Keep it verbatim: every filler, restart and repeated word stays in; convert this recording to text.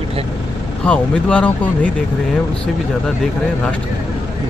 है। हाँ, उम्मीदवारों को नहीं देख रहे हैं, उससे भी ज़्यादा देख रहे हैं राष्ट्र को।